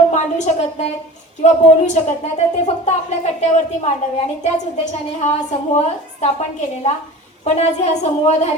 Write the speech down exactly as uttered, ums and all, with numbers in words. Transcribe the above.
मांडू शकत नाहीत किंवा बोलू शकत नाही, तर ते फक्त आपल्या कट्ट्यावरती मांडावे आणि त्याच उद्देशाने हा समूह स्थापन केलेला. पण आज ह्या समूहाधारे.